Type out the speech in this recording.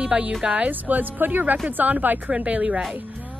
By you guys was Put Your Records On by Corinne Bailey Rae.